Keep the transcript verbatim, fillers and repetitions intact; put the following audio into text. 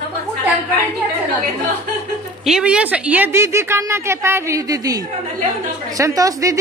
ये ये ये दीदी काना के पैर रही दीदी संतोष दीदी।